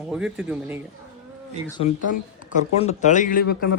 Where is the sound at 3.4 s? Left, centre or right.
Left.